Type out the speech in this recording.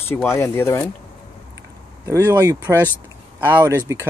See why on the other end? The reason why you pressed out is because